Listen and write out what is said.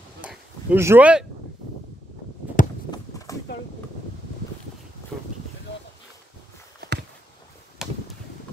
Jouez.